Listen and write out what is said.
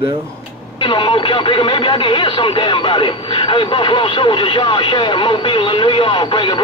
Down. No more count picker, maybe I can hear some damn body. Hey, Buffalo Soldier, John Sheriff, Mobile in New York, break it.